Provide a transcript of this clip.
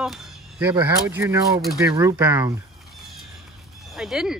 Yeah, but how would you know it would be root bound? I didn't.